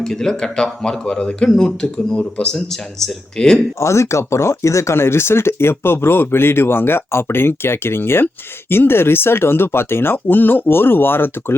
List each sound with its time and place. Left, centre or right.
0.0 s speech: centre
3.8 s speech: left